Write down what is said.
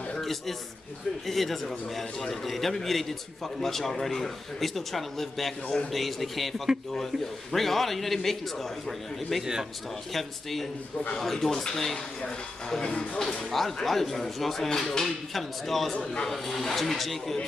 It doesn't really matter at the end of the day. WWE, they did too fucking much already. They still trying to live back in the old days. They can't fucking do it. Ring of Honor, you know, they making stars right now. They making fucking stars. Kevin Steen, he doing his thing. A lot of dudes, you know what I'm saying? Really becoming stars over there. Jimmy Jacobs.